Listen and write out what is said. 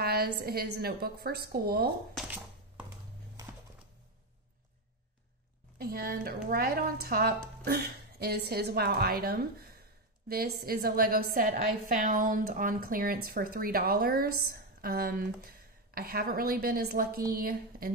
Has his notebook for school. And right on top is his wow item. This is a Lego set I found on clearance for $3. I haven't really been as lucky in